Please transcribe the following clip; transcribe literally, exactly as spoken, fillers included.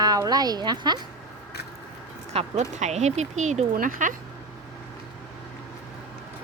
าวไร่นะคะ ขับรถไถให้พี่ๆดูนะคะ